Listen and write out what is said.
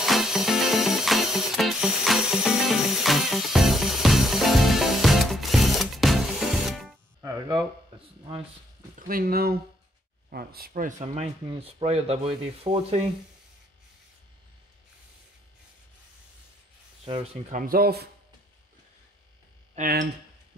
There we go, that's nice and clean now. Alright, spray some maintenance spray of WD-40. So everything comes off. And